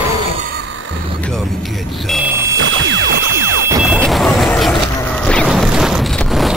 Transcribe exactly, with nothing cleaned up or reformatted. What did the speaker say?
Come get some.